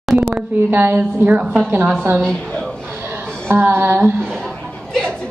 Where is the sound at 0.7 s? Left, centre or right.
Right.